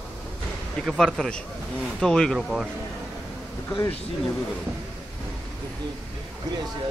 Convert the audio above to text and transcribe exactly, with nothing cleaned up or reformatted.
Яков Артурович, кто выиграл, по-вашему? Да, конечно, синий выиграл. Грязь.